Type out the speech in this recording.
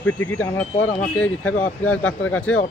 Ticket আনার পর আমাকে যেতে হবে অফিস ডাক্তারের কাছে।